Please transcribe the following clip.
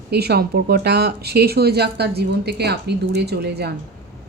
এই সম্পর্কটা শেষ হয়ে যাক, তার জীবন থেকে আপনি দূরে চলে যান।